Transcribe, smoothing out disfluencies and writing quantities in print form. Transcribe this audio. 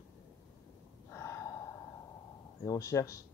Et on cherche.